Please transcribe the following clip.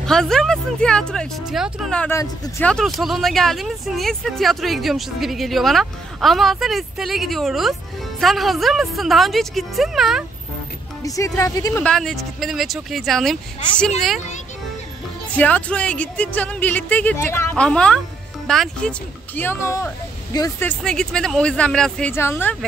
Hazır mısın tiyatro? Tiyatro nereden çıktı? Tiyatro salonuna geldiğimiz için niyeyse tiyatroya gidiyormuşuz gibi geliyor bana. Ama aslında resitale gidiyoruz. Sen hazır mısın? Daha önce hiç gittin mi? Bir şey itiraf edeyim mi? Ben de hiç gitmedim ve çok heyecanlıyım. Şimdi tiyatroya gittik canım, birlikte gittik. Beraber. Ama ben hiç piyano gösterisine gitmedim. O yüzden biraz heyecanlı ve